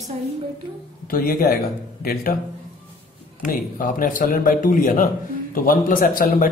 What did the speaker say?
तो ये क्या आएगा? डेल्टा। नहीं, आपने epsilon by 2 लिया ना, तो 1 plus epsilon by.